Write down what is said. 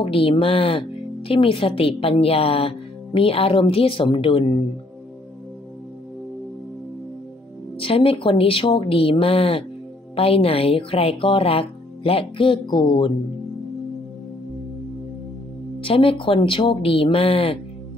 คดีมากที่มีสติปัญญามีอารมณ์ที่สมดุล ฉันเป็นคนที่โชคดีมากไปไหนใครก็รักและเกื้อกูล ฉันเป็นคนโชคดีมาก